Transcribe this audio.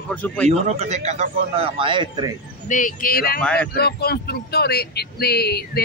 Por supuesto. Y uno que se casó con la maestre. De que eran los constructores de